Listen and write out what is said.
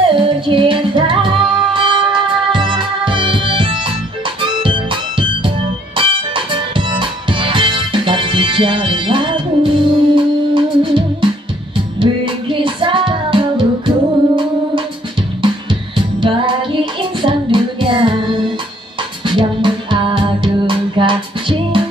Bercinta. Kan ku jalin lagu, bingkisan buku bagi insan dunia yang mengagungkan cinta.